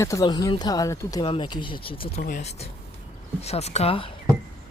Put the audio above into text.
To zamknięta, ale tutaj mamy jakieś rzeczy. Co to jest? Szafka.